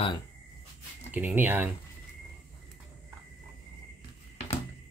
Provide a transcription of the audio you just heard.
Kining niang.